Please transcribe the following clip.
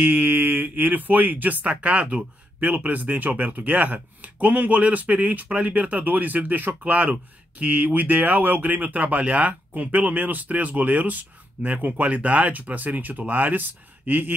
E ele foi destacado pelo presidente Alberto Guerra como um goleiro experiente para Libertadores. Ele deixou claro que o ideal é o Grêmio trabalhar com pelo menos 3 goleiros, né, com qualidade para serem titulares, e